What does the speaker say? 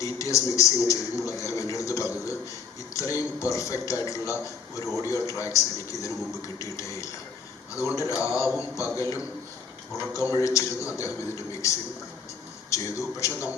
DTS mixing ചെയ്യുമ്പോൾ അദ്ദേഹം എന്റെ അടുത്ത് പറഞ്ഞത്, ഇത്രയും പെർഫെക്റ്റ് ആയിട്ടുള്ള ഒരു ഓഡിയോ ട്രാക്സ് എനിക്ക് ഇതിനു മുമ്പ് കിട്ടിയിട്ടേ ഇല്ല. അതുകൊണ്ട് രാവും പകലും ഉറക്കമൊഴിച്ചിരുന്ന് അദ്ദേഹം ഇതിന്റെ മിക്സിങ് ചെയ്തു. പക്ഷെ.